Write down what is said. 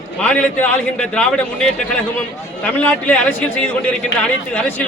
மாநிலத்தில் ஆள்கின்ற திராவிட முன்னேற்ற கழகமும் தமிழ்நாட்டிலே அரசியல் செய்து கொண்டிருக்கின்ற அனைத்து அரசியல்.